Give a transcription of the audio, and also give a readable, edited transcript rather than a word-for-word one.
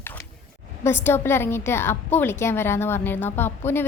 Bus സ്റ്റോപ്പിൽ ഇറങ്ങിയിട്ട് അപ്പു വിളിക്കാൻ വരാമെന്ന് പറഞ്ഞിരുന്നു. അപ്പോൾ അപ്പുവിനെ